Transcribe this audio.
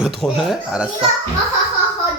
돈을? 알았어.